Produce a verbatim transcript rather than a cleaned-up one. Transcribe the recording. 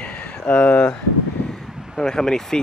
Uh, I don't know how many feet.